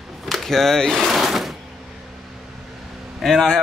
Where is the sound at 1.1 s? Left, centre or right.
Centre.